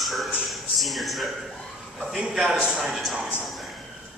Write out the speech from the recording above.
Church, senior trip. I think God is trying to tell me something.